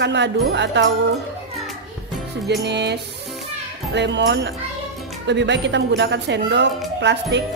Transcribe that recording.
Madu atau sejenis lemon, lebih baik kita menggunakan sendok plastik.